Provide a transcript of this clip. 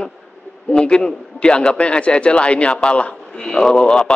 Mungkin dianggapnya ecek-ecek lah, ini apalah, apa.